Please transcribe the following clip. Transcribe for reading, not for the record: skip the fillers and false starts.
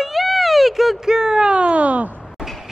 Yay, good girl.